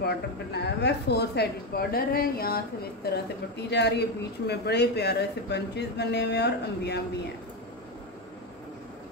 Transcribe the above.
Border बनाया हुआ है, 4 साइडेड बॉर्डर है। यहाँ से इस तरह से पट्टी जा रही है, बीच में बड़े प्यारे से बंचेस बने हुए हैं और अंबियाँ भी हैं।